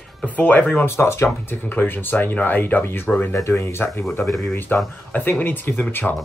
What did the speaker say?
Before everyone starts jumping to conclusions saying, you know, AEW's ruined, they're doing exactly what WWE's done, I think we need to give them a chance.